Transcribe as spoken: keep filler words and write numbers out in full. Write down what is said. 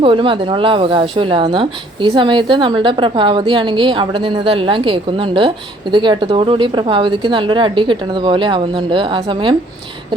പോലും അതിനുള്ള അവകാശമില്ലാന്ന്. ഈ സമയത്ത് നമ്മളുടെ പ്രഭാവതി ആണെങ്കിൽ അവിടെ നിന്നതെല്ലാം കേൾക്കുന്നുണ്ട്. ഇത് കേട്ടതോടുകൂടി പ്രഭാവതിക്ക് നല്ലൊരു അടി കിട്ടണത് പോലെ ആവുന്നുണ്ട്. ആ സമയം.